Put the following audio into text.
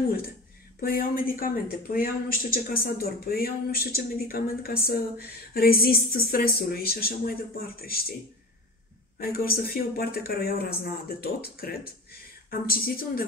Multe. Păi iau medicamente, păi iau nu știu ce ca să adorm, păi iau nu știu ce medicament ca să rezist stresului și așa mai departe, știi? Adică or să fie o parte care o iau razna de tot, cred. Am citit undeva.